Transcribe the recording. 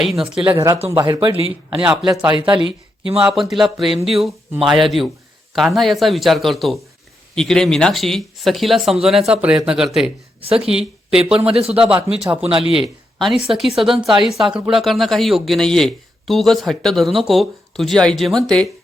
आई नसलेल्या घरातून बाहेर पडली आणि आपल्या चाळीत आली किंवा आपण तिला प्रेम देऊ, माया देऊ. कान्हा याचा विचार करतो. इकडे मीनाक्षी सखीला समजवण्याचा प्रयत्न करते. सखी, पेपरमध्ये सुद्धा बातमी छापून आलीये आणि सखी सदन चाळी साखरपुडा करणं काही योग्य नाहीये. तू उगाच हट्ट धरू नको. तुझी आई जे म्हणते.